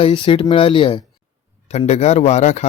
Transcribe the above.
ही seat मिळाली आहे. थंडगार वारा.